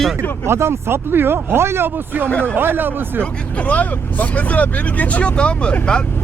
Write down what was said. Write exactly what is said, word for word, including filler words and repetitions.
Adam saplıyor, hala basıyor amına, hala basıyor. Yok, hiç durağı yok. Bak mesela beni geçiyor, tamam mı? Ben